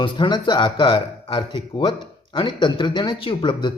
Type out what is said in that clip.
संस्थानाचा आकार, आर्थिक कुवत आणि तंत्रज्ञानाची उपलब्धता.